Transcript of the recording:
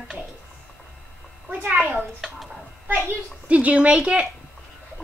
Face, which I always follow. But you Did you make it?